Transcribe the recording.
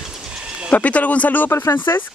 Papito, ¿algún saludo para el francés?